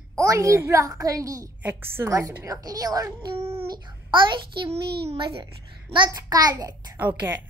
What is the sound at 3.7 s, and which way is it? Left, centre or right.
A child's voice, right.